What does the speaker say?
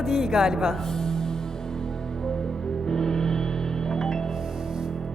Değil galiba.